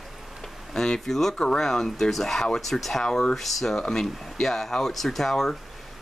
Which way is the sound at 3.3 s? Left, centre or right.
Centre.